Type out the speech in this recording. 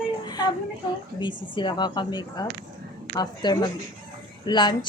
Busy sila kaka-makeup. After mag-lunch.